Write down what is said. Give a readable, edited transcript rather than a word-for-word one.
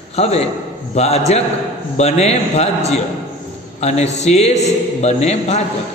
હવે ભાજક બને ભાજ્ય અને શેષ બને ભાજક.